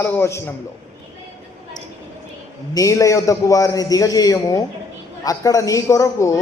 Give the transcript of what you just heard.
4వ వచనంలో, నీళ్ళ యొద్దకు వారిని దిగజేయము, అక్కడ నీ కొరకు.